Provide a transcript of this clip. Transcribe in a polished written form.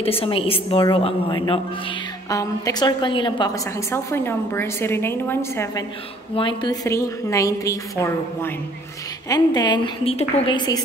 Dito sa may Eastborough, Angono. Text or call nyo lang po ako sa aking cellphone number, 0917-123-9341. And then, dito po guys sa